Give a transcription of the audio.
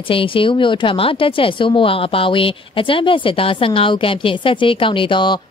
အချိန်ရေဦးမြို့အထွက်မှာ တပ်ကြပ်စိုးမိုးအောင်အပါအဝင် အကြမ်းဖက်စစ်သား15ဦးခန့်ဖြင့် ဆက်ကြေးကောက်နေသော